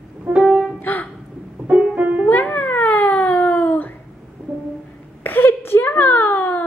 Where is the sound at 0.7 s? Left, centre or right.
Left.